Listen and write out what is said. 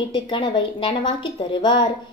வீட்டு கனவை நனவாக்கி தருவார்.